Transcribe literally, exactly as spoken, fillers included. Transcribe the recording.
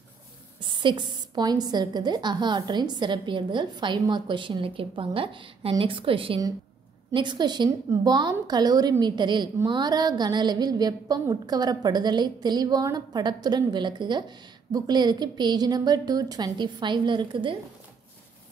Six points இருக்குது. அக ஆற்றலின் சிறப்பியல்புகள் ஃபைவ் மார்க் கொஷினில் கேட்பாங்க. And next question next question bomb கலோரிமீட்டரில் மாறா கன அளவில் வெப்பம் உட்கவரப்படுதலை தெளிவான படத்துடன் விளக்குக. புக்கில் இருக்குது, page number two twenty ஃபைவ்ல இருக்குது.